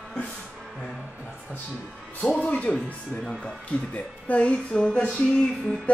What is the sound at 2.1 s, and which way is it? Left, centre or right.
Music, left.